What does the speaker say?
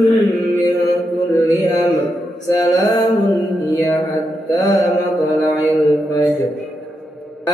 من كل أمر. سلام هي حتى مطلع الفجر.